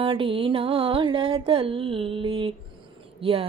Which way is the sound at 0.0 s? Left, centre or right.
Right.